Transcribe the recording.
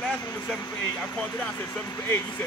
Last one was 7 for 8. I called it out. I said 7 for 8. You said.